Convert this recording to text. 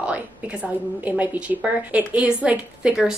Because it might be cheaper. It is like thicker.